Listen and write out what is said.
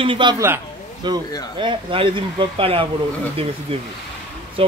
Li pa fla. So, sa vle di m pa pale avè w demen si Dye vle. So.